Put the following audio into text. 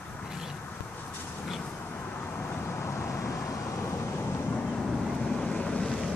(no speech)